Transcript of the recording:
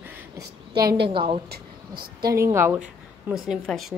Standing out, stunning out Muslim fashion.